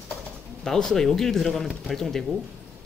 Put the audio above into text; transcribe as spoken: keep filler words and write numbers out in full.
마우스가 여기를 들어가면 발동되고.